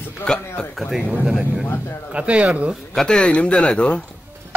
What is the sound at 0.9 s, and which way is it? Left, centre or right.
Speech, centre.